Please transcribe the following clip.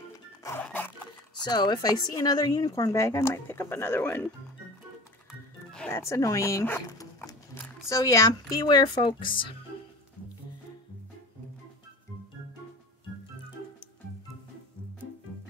So if I see another unicorn bag, I might pick up another one. That's annoying. So yeah, beware, folks.